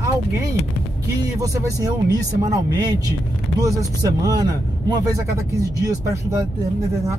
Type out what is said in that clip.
Alguém que você vai se reunir semanalmente, duas vezes por semana, uma vez a cada 15 dias para estudar